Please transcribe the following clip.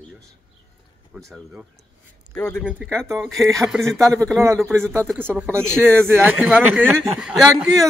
Ellos. Un saludo. Io ho dimenticato che a presentare, perché loro hanno presentato che sono francesi, anche i marocchini, e anch'io.